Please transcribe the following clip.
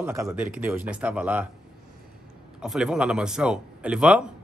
Na casa dele, que nem hoje, nós estava lá. Eu falei, vamos lá na mansão? Ele, vamos.